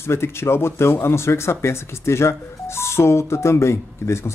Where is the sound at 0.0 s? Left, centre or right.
Left.